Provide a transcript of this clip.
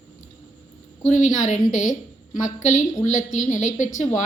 குருவினா 2. மக்களின் உள்ளத்தில் நிலைபெற்று.